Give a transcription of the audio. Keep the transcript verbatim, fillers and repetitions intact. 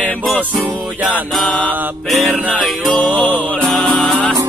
Σου για να περνάει η ώρα.